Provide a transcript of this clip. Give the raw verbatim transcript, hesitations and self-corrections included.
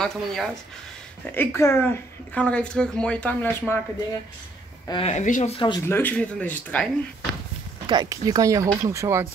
Maakt helemaal niet uit. Ik, uh, ik ga nog even terug, mooie timelapse maken, dingen. Uh, en weet je wat ik trouwens het leukste vind aan deze trein? Kijk, je kan je hoofd nog zo uit.